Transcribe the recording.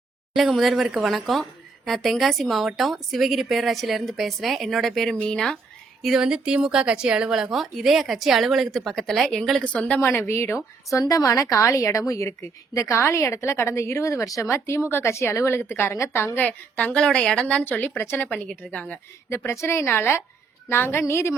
தமிழக முதல்வருக்கு வணக்கம். நான் தென்காசி மாவட்டம் சிவகிரி பேரூராட்சியிலேருந்து பேசுகிறேன். என்னோட பேர் மீனா. இது வந்து திமுக கட்சி அலுவலகம். இதே கட்சி அலுவலகத்து பக்கத்தில் எங்களுக்கு சொந்தமான வீடும் சொந்தமான காலி இடமும் இருக்கு. இந்த காலி இடத்துல கடந்த 20 வருஷமா திமுக கட்சி அலுவலகத்துக்காரங்க தங்களோட இடம் தான் சொல்லி பிரச்சனை பண்ணிக்கிட்டு இருக்காங்க. இந்த பிரச்சனையினால நாங்கள் நீதிமன்ற.